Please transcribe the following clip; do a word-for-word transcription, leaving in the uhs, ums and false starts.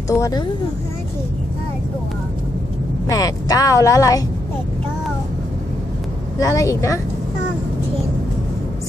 ตัวนะ ห้าสี่ห้าตัว แปดเก้าแล้วอะไร แปดเก้า แล้วอะไรอีกนะ ห้าสี่